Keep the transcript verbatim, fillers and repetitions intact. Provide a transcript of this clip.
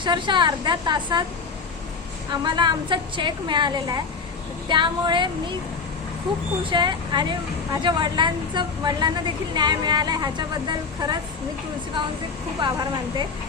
अक्षरशः अर्ध्या तासात आम्हाला आमचा चेक मिळालेला आहे. त्यामुळे मी खूप खुश आहे आणि माझ्या वडिलांचं वडिलांना देखील न्याय मिळाला आहे. ह्याच्याबद्दल खरंच मी तुळशीभाऊंचे खूप आभार मानते.